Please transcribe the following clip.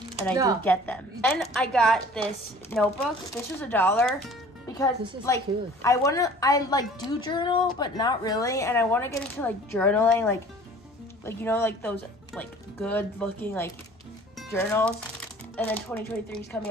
And I do get them. And I got this notebook. This was $1 because This is cute. I do journal, but not really. And I want to get into like journaling, like those like good looking like journals. And then 2023 is coming.